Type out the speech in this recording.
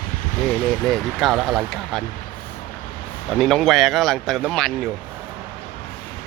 นี่นี่นี่29แล้วอลังการ ตอนนี้น้องแวร์ก็กำลังเติมน้ำมันอยู่